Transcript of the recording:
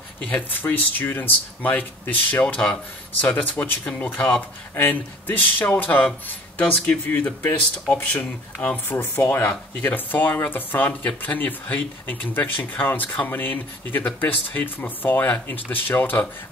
He had 3 students make this shelter. So that's what you can look up. And this shelter does give you the best option for a fire. You get a fire out the front, you get plenty of heat and convection currents coming in, you get the best heat from a fire into the shelter.